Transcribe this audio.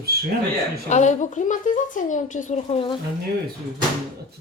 Przyjemnie. Ale bo klimatyzacja nie wiem, czy jest uruchomiona. A nie jest uruchomiona.